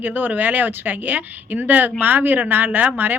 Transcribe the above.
ஒரு வேலையாக வச்சுருக்காங்க. இந்த மாவீர நாளில்.